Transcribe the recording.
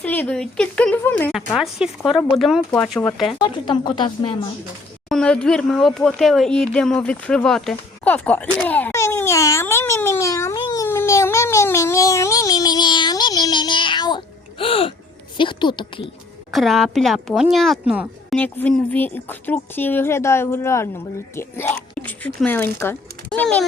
Слідують, тільки не вони. На касі скоро будемо оплачувати. Бачу там кота з мема. На двір ми оплатили і йдемо відкривати. Ковко. Це хто такий? Крапля, понятно. Як він в інструкції виглядає в реальному житті. Чуть-чуть миленька.